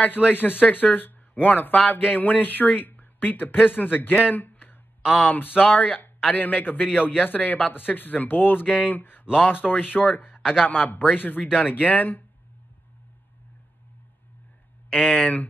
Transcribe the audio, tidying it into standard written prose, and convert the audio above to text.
Congratulations, Sixers. We're on a 5-game winning streak. Beat the Pistons again. Sorry, I didn't make a video yesterday about the Sixers and Bulls game. Long story short, I got my braces redone again. And